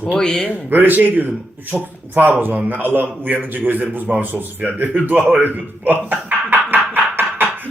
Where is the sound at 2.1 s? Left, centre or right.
Right.